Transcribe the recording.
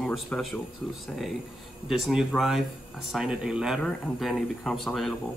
Somewhere special to say this new drive, assign it a letter, and then it becomes available.